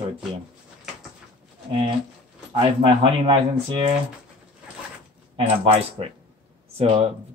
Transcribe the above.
Show it to you. And I have my hunting license here and a vice grip. So.